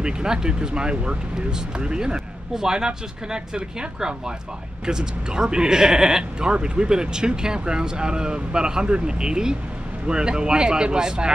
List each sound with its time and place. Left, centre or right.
0.0 s speech: centre